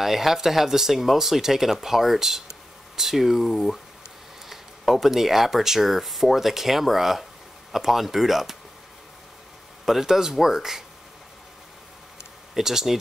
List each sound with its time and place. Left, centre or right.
0.0 s speech: centre
9.8 s speech: centre
12.5 s speech: centre